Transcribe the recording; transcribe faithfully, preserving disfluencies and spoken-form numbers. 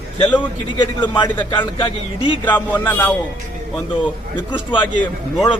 ಕೆಲವು ಕಿಡಿಗೇಡಿಗಳು ಮಾಡಿದ ಕಾರಣಕ್ಕಾಗಿ ಇಡೀ ಗ್ರಾಮವನ್ನ ನಾವು ಒಂದು ನಿಕೃಷ್ಟವಾಗಿ ನೋಡೋದು.